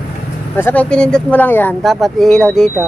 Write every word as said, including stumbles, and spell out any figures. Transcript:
Basta pag pinindot mo lang yan, dapat iilaw dito.